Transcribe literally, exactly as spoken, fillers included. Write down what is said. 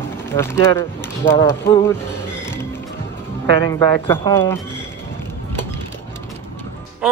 Let's get it. Got our food. Heading back to home.